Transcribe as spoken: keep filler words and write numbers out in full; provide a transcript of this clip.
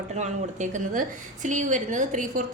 ബോട്ടമാണ് കൊടുത്തേക്കുന്നത്. സ്ലീവ് വരുന്നത് three fourth.